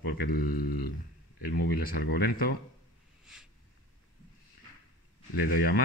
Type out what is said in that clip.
Porque el móvil es algo lento. Le doy a más.